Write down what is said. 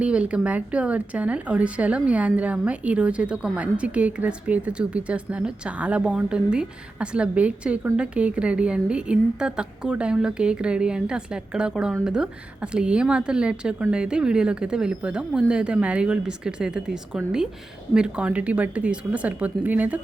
Welcome back to our channel. ఒడిశాలో మీ ఆంధ్ర అమ్మాయి. ఈరోజు అయితే ఒక మంచి కేక్ రెసిపీ అయితే చూపించేస్తున్నాను. చాలా బాగుంటుంది. అసలు బేక్ చేయకుండా కేక్ రెడీ అండి. ఇంత తక్కువ టైంలో కేక్ రెడీ అంటే అసలు ఎక్కడా కూడా ఉండదు. అసలు ఏమాత్రం లేట్ చేయకుండా అయితే వీడియోలోకి అయితే వెళ్ళిపోదాం. ముందు అయితే మ్యారీగోల్డ్ బిస్కెట్స్ అయితే తీసుకోండి. మీరు క్వాంటిటీ బట్టి తీసుకుంటే సరిపోతుంది. నేనైతే